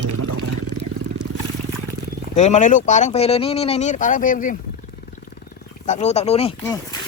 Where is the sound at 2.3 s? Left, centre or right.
Left.